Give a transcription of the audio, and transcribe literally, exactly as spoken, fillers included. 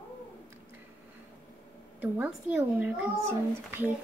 The wealthy owner consumed pay.